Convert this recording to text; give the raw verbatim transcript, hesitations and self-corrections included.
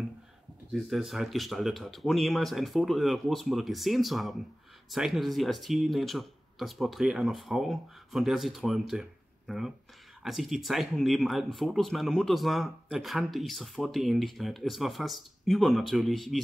Die das halt gestaltet hat. Ohne jemals ein Foto ihrer Großmutter gesehen zu haben, zeichnete sie als Teenager das Porträt einer Frau, von der sie träumte. Ja. Als ich die Zeichnung neben alten Fotos meiner Mutter sah, erkannte ich sofort die Ähnlichkeit. Es war fast übernatürlich, wie